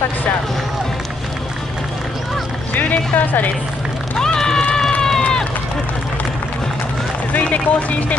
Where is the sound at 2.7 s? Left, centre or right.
Left.